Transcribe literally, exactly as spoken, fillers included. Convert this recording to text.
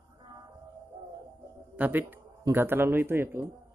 Tapi nggak terlalu itu ya, Bu.